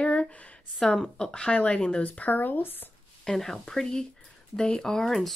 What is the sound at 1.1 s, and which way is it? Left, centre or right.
Speech, centre.